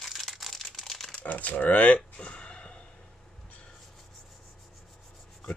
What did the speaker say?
That's all right. Go